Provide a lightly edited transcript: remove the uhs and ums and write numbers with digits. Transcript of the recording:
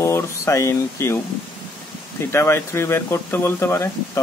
Sine cube theta by 3 বের করতে বলতে পারে।